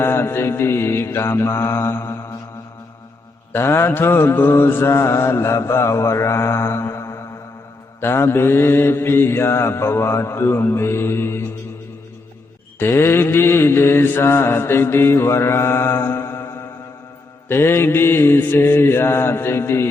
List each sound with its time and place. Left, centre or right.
0.0 s mantra: left
3.5 s mantra: left
12.8 s mantra: left